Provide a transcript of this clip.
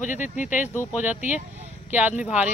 बजे तो इतनी तेज़ धूप हो जाती है कि आदमी बाहर ही।